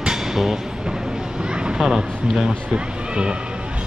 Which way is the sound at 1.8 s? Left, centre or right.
Centre.